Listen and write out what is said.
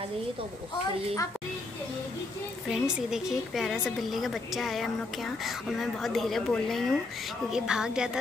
आ गई है तो उससे ये। फ्रेंड्स ये देखिए एक प्यारा सा बिल्ली का बच्चा आया हम लोग के यहाँ, और मैं बहुत धीरे बोल रही हूँ क्योंकि भाग जाता।